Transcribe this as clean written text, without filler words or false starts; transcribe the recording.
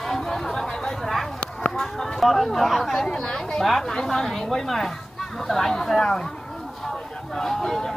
បាទ 46000 ម៉ែ តម្លៃពិសេសហើយ។